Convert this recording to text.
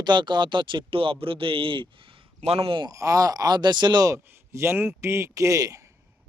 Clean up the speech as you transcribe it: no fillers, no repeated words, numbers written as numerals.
పూత కాత చెట్టు అభివృద్ధి అయ్యి మనము ఆ దశలో NPK.